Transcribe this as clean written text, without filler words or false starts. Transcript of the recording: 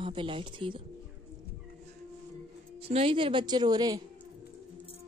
वहाँ पे लाइट थी तो। सुनाई तेरे बच्चे रो रहे हैं।